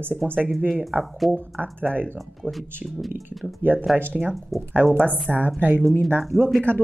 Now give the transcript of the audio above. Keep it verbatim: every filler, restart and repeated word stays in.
Você consegue ver a cor atrás, ó, corretivo líquido. E atrás tem a cor. Aí eu vou passar pra iluminar. E o aplicador